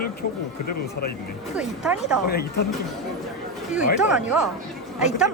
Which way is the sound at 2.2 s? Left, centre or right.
Left.